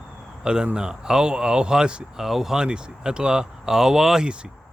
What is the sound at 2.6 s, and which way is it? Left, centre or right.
Speech, centre.